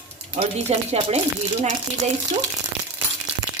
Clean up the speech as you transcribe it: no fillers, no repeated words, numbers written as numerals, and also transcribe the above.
અડધી ચમચી આપણે જીરું નાખી દઈશું.